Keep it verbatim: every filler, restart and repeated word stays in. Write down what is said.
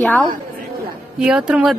E outro modelo.